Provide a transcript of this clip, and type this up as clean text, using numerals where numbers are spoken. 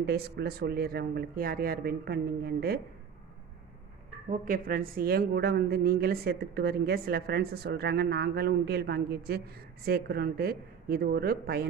டேஸ்க்குள்ளே சொல்லிடுறேன் உங்களுக்கு யார் யார் வின் பண்ணீங்கன்ட்டு. ஓகே ஃப்ரெண்ட்ஸ், என் கூட வந்து நீங்களும் சேர்த்துக்கிட்டு வரீங்க. சில ஃப்ரெண்ட்ஸு சொல்கிறாங்க நாங்களும் உண்டியல் வாங்கி வச்சு சேர்க்குறோன்ட்டு. இது ஒரு பயன்.